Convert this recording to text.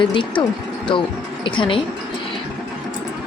দিক তো তো এখানে।